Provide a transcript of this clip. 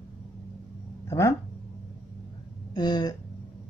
تمام.